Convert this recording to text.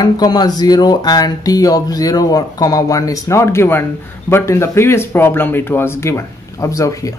1, 0 and t of 0, 1 is not given, but in the previous problem it was given. Observe here.